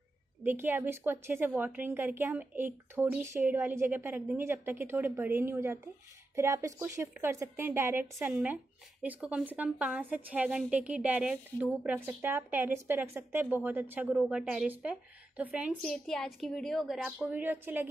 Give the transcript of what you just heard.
देखिए अब इसको अच्छे से वाटरिंग करके हम एक थोड़ी शेड वाली जगह पर रख देंगे जब तक ये थोड़े बड़े नहीं हो जाते। फिर आप इसको शिफ्ट कर सकते हैं डायरेक्ट सन में। इसको कम से कम 5 से 6 घंटे की डायरेक्ट धूप रख सकते हैं आप, टेरेस पे रख सकते हैं, बहुत अच्छा ग्रो होगा टेरेस पे। तो फ्रेंड्स ये थी आज की वीडियो। अगर आपको वीडियो अच्छी लगी।